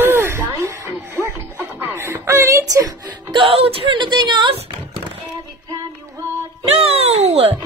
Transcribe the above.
I need to go turn the thing off. No!